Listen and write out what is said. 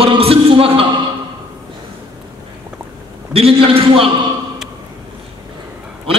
Borok bwswk chubakha. Delhi tlang thangbo ang. Onek.